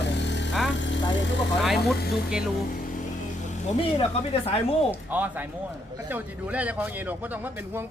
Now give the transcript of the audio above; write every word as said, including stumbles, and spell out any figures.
ฮะ สายยังคือว่าเขา สายมุดดูเกลู ผมมีหรอกเขามีแต่สายมู อ๋อสายมู เขาเจ้าจีดูแลเจ้าของเองดอกบ่ต้องมาเป็นห่วง.